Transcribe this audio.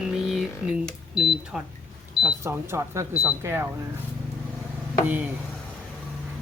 มีหนึ่งช็อตกับสองช็อตก็คือสองแก้วนะ นี่